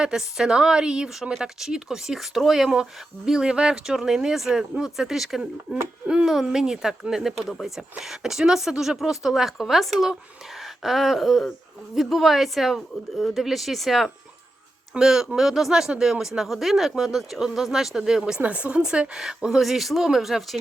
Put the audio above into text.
Сценаріїв, що ми так чітко всіх строїмо, білий верх, чорний низ. Ну, це трішки, ну, мені так не подобається. Значить, у нас все дуже просто, легко, весело. Відбувається, дивлячися, ми однозначно дивимося на годинник, ми однозначно дивимося на сонце, воно зійшло, ми вже в.